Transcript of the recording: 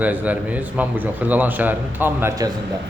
İzləyicilərimiz, mən bu gün Xırdalan şəhərinin tam mərkəzində.